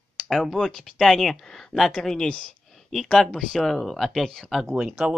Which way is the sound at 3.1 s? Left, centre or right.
Centre.